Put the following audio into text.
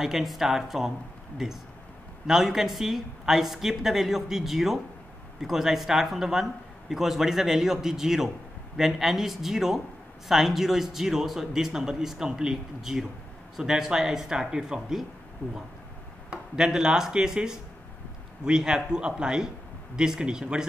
I can start from this. Now you can see I skip the value of the 0 because I start from the 1, because what is the value of the 0? When n is 0, sine 0 is 0, so this number is complete 0. So that's why I started from the 1. Then the last case is we have to apply this condition. What is